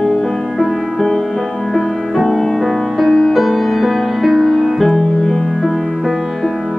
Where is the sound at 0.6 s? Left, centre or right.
Centre.